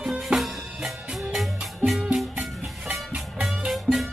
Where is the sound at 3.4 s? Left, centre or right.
Centre.